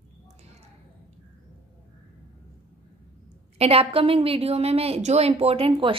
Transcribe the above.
And upcoming video में मैं जो इम्पोर्टेंट